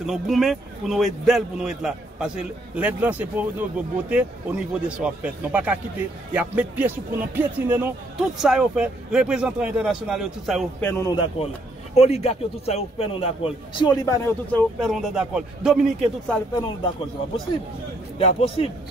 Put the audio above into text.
Nou goumen pou nou ret bèl, pou nou ret la. Paske lèd lan se pou nivo bote, o nivo de sa w ap fè. Nou pa ka kite y ap met pye sou kou nou, pyetine nou, tout sa yo fè, reprezantan entènasyonal yo, tout sa yo fè nou, nou dakò l. Oligak yo, tout sa yo fè, nou dakò l. Siwo-libanè yo, tout sa yo fè, nou dakò l. Dominiken, tout sa yo fè, nou dakò l. Se pa posib. Se pa posib.